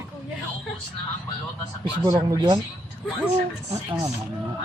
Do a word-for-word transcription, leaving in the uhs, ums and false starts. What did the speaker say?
Naubos na ang balota sa Fishball mo dyan? Ah, ah, ano.